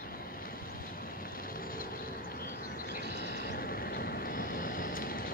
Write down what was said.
(no speech)